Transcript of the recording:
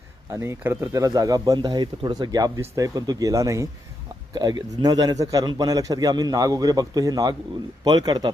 आणि खरं तर त्याला जागा बंद आहे, तर थोडंसं गॅप दिसतंय, पण तो गेला नाही. न जाण्याचं कारण पण आहे, लक्षात घ्या, आम्ही नाग वगैरे बघतो, हे नाग पळ काढतात.